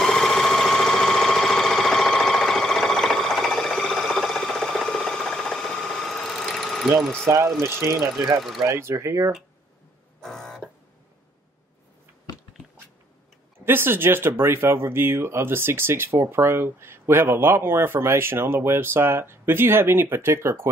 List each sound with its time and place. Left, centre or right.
0.0 s sewing machine: centre
7.2 s speech: right
8.4 s speech: centre
8.6 s speech: right
10.2 s a sound: centre
13.7 s speech: right